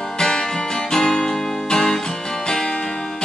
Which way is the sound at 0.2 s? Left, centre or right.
Left.